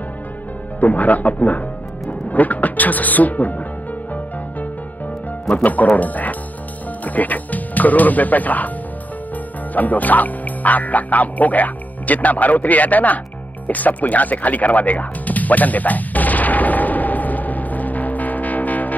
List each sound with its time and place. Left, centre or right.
0.7 s speech: left
5.5 s speech: left
9.8 s speech: left
13.7 s music: left